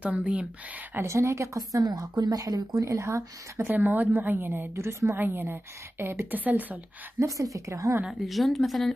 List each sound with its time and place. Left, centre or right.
0.0 s a woman's voice: centre
1.0 s a woman's voice: right
1.6 s a woman's voice: right
3.6 s a woman's voice: right
7.2 s a woman's voice: right
8.1 s speech: centre